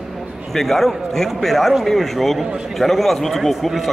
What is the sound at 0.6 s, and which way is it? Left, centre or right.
A man's voice, centre.